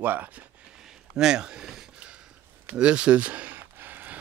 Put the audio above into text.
Wise. Now, this is